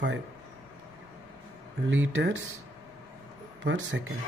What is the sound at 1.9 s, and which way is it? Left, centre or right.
Speech, right.